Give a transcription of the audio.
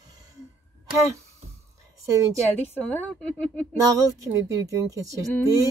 Hə, Sevinç. Gəldik sona. Nağıl kimi bir gün keçirtdik.